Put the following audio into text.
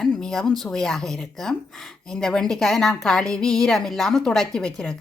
மிகவும் சுவையாக இருக்கும். இந்த வெண்டைக்காயை நான் கழுவி ஈரம் இல்லாமல் துடைச்சி வச்சிருக்கேன்.